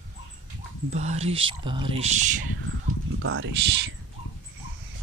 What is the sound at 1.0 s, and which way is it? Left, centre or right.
Speech, centre.